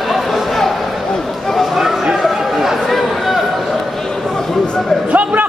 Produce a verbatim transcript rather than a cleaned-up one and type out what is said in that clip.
Çok bırak.